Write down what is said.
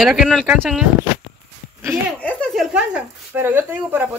¿Será que no alcanzan esos? Bien, estas sí alcanzan, pero yo te digo para poner.